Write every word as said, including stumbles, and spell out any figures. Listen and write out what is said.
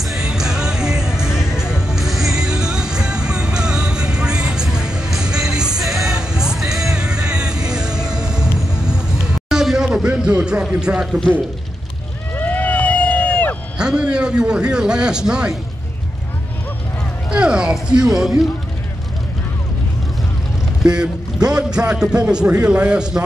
Have you ever been to a truck and tractor pull? How many of you were here last night? Yeah, a few of you. The garden tractor pullers were here last night.